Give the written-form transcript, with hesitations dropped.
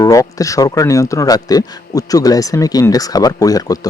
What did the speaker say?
রক্তের শর্করা নিয়ন্ত্রণ রাখতে উচ্চ গ্লাইসেমিক ইন্ডেক্স খাবার পরিহার করতে।